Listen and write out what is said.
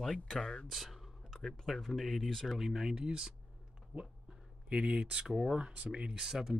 Like cards. Great player from the 80s, early 90s. 88 score, some 87